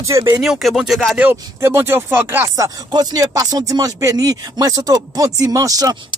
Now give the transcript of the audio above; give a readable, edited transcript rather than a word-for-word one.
Bondye beni w, ke Bondye gade w, ke Bondye fè w gras. Kontinye pase yon dimanch beni. Mwen swete w bon dimanch.